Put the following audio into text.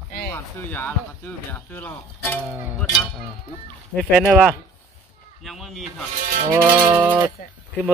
ซื้อยาแล้วก็ซื้อเบียร์ซื้อเหล้า มีแฟนได้ปะ ยังไม่มีครับ โอ้ คือ